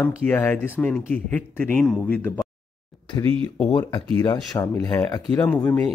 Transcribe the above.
किया है, जिसमें इनकी हिट तरीन मूवी 3 और अकीरा शामिल हैं। अकीरा मूवी में